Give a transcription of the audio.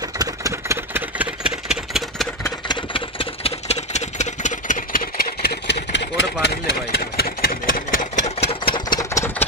और पार ले भाई।